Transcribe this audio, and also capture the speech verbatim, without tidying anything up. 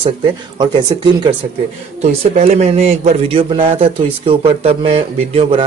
सकते हैं और कैसे क्लीन कर सकते हैं। तो इससे पहले मैंने एक बार वीडियो बनाया था, तो इसके ऊपर तब मैं वीडियो बना।